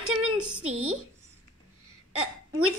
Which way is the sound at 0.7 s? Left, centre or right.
Right.